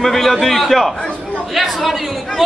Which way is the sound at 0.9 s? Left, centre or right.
Left.